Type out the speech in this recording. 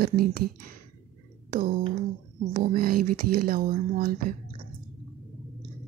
करनी थी, तो वो मैं आई हुई थी ये लाहौर मॉल पे।